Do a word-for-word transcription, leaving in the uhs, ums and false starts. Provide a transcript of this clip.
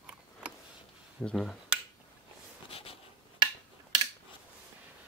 Не знаю.